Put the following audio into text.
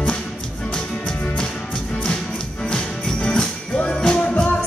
One more box.